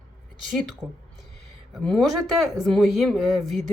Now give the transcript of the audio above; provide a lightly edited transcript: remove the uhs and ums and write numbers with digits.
Чітко. Можете з моїм відео.